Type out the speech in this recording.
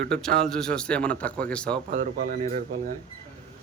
YouTube channel చూసి వస్తే ఏమన్నా తక్కువకి ఇస్తావా? 10 రూపాయలు కానీ 20 రూపాయలు కానీ?